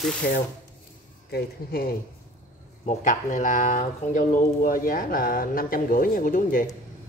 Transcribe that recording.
Tiếp theo cây thứ hai, một cặp này là con giao lưu giá là 550 nha cô chú anh chị.